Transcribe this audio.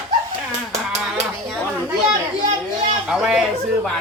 เยี่ยมเยี่ยมเยี่ยม เอาไว้ซื้อหวาน